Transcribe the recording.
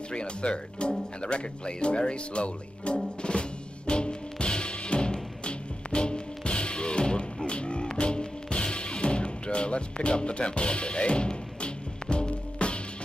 3 1/3, and the record plays very slowly. Let's pick up the tempo a bit, eh?